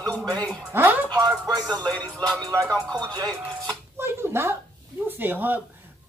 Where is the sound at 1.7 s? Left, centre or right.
Centre.